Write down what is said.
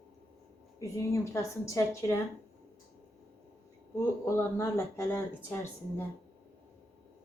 Üzüyün yumurtasını çəkirəm. Bu olanlar ləpələr içərisində.